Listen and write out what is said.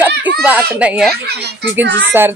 की बात नहीं है, क्योंकि सर।